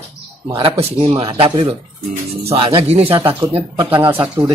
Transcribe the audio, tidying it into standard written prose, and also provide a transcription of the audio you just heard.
Mengharap ke sini menghadap gitu loh. Soalnya gini, saya takutnya per tanggal 1.